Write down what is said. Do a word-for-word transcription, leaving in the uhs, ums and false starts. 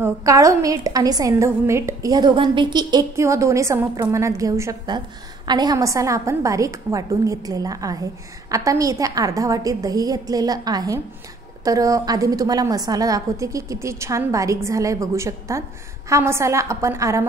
काळं मीठ आणि सैंधव मीठ या दोघांपैकी एक किंवा दोन्ही समप्रमाणात घेऊ शकतात आणि हा मसाला आपण बारीक वाटून घेतलेला आहे. आता मी इथे अर्धा वाटी दही घेतलेलं आहे. तर आधी मी तुम्हाला मसाला दाखवते की किती छान बारीक झालाय, बघू शकतात. हा मसाला आपण आरामात.